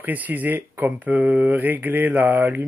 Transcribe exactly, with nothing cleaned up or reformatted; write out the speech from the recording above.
Préciser qu'on peut régler la lumière.